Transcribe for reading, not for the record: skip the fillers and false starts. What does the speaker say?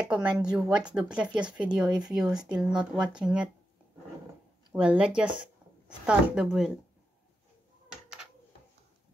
Recommend you watch the previous video if you still not watching it. Well, let's just start the build.